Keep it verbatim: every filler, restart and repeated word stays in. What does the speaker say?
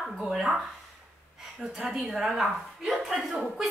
Gola. L'ho tradito, raga, l'ho tradito con questo.